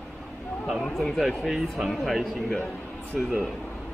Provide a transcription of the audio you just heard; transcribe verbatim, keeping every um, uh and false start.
他们正在非常开心的吃着。